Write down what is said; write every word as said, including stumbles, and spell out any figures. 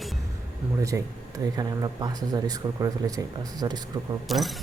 মরে যাই। তো এখানে আমরা পাঁচ হাজার স্কোর করে ফেলেছি। পাঁচ হাজার স্কোর করার পরে।